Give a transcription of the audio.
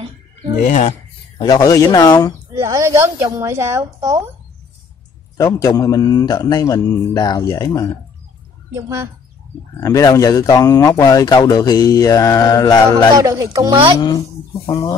Vậy hả? Mày câu thử rồi dính không? Lỡ nó gớm trùng rồi sao? Tốn. Tốn trùng thì mình ở đây mình đào dễ mà. Dùng ha. Anh biết đâu giờ cái con móc ơi câu được thì là câu được thì con mới. Ừ, con mới.